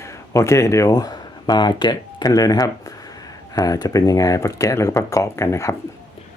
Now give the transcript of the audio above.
โอเค เดี๋ยวมาแกะกันเลยนะครับ จะเป็นยังไงประแกะแล้วก็ประกอบกันนะครับ